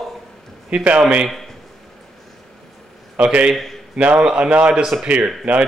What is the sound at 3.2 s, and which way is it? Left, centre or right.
A man's voice, right.